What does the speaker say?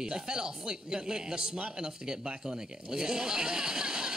They fell off. Look, but look, they're smart enough to get back on again. Look, it's all.